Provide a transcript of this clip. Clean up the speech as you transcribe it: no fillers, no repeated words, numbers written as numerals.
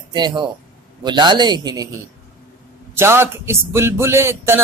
कहते हो वो लाले ही नहीं। चाक इस बुलबुले तना।